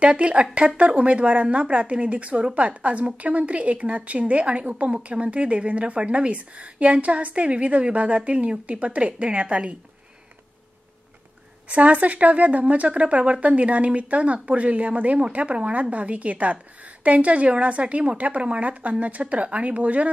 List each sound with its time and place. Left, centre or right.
0.0 s a woman's voice: right
11.7 s a woman's voice: right